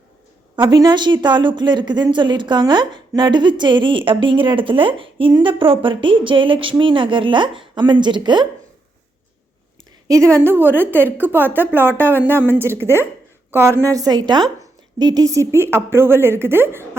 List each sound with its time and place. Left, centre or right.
0.5 s a woman's voice: right
0.8 s speech: right
3.2 s speech: right
10.1 s a woman's voice: right